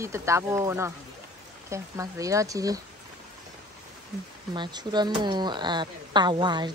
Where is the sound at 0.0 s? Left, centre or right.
Centre.